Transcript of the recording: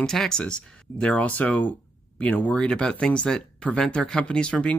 taxes. They're also, worried about things that prevent their companies from being